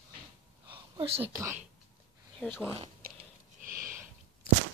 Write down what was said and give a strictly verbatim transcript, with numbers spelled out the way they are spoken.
Where's that gun? Here's one.